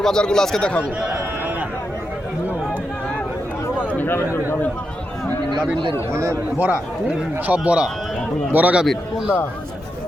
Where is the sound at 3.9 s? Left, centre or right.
Left.